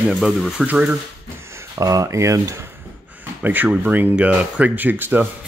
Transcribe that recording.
Above the refrigerator, and make sure we bring Kreg Jig stuff.